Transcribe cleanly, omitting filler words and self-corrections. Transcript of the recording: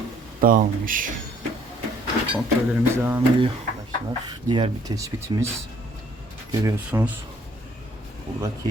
Dağılmış. Kontrollerimiz devam ediyor. Arkadaşlar, diğer bir tespitimiz, görüyorsunuz. Buradaki